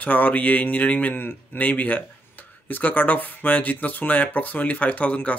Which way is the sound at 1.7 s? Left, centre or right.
Left.